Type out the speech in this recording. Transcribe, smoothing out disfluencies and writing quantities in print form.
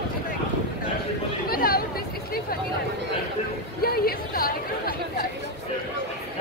But I this इसलिए funny लगता है। या ये बता।